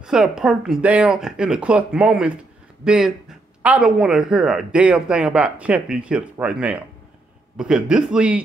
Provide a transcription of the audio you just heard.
Instead of perking down in the clutch moments, then I don't want to hear a damn thing about championships right now. Because this league